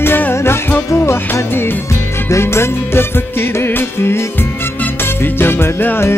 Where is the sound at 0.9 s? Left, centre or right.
Left.